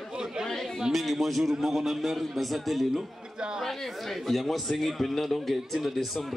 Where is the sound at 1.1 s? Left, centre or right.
Centre.